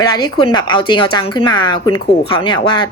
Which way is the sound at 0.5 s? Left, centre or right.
Centre.